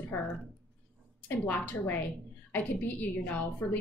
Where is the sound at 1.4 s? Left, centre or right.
Left.